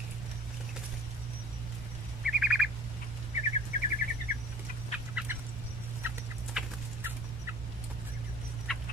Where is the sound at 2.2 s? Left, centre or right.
Centre.